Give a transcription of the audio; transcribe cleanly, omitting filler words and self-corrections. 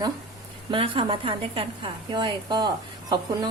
เนาะ มาค่ะมาทานด้วยกันค่ะพี่อ้อยก็ขอบคุณน้อง